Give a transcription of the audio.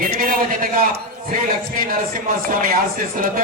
8వ జతగా శ్రీ లక్ష్మీ నరసింహస్వామి ఆశీస్సులతో.